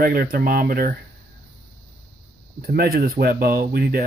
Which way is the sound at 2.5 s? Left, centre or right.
Right.